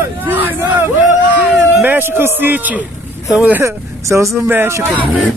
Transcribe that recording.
México City. Estamos no México.